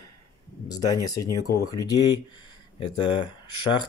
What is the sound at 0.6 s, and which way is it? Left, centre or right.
Speech, centre.